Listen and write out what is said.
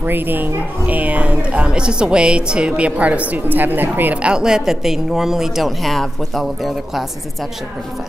Braiding, and it's just a way to be a part of students having that creative outlet that they normally don't have with all of their other classes. It's actually pretty fun.